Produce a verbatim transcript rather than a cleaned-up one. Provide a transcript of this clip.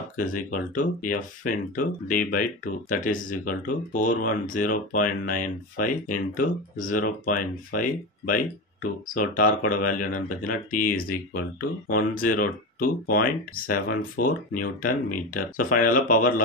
Is equal to F into D by two, that is equal to four one zero point nine five into zero point five by two. So டார்க்கோட value என்னன்னு பார்த்தீங்கன்னா T is equal to one zero two point seven four newton meter. So ஃபைனலாக power.